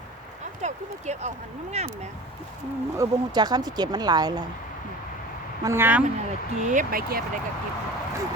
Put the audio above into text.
เอ้าเจ้าคือมาเก็บเอาหันงามๆแหม เออบ่ฮู้จักคำที่เก็บมันหลายแล้ว มันงาม มันอะไรเก็บใบเก็บไปได้ก็เก็บ